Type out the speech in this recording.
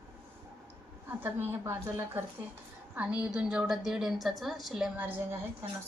आता मी हे बाजूला करते आणि इथून जेवढं 1.5 इंचाचं शिलाई मार्जिन आहे त्यानुसार.